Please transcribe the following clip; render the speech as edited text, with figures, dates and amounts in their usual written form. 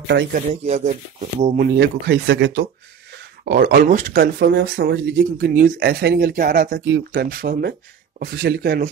Try कर रहे हैं कि अगर वो मुनियर को खरीद सके तो। और ऑलमोस्ट कंफर्म है, आप समझ लीजिए, क्योंकि न्यूज़ ऐसा ही निकल के आ रहा था कि कंफर्म है, ऑफिशियली कोई।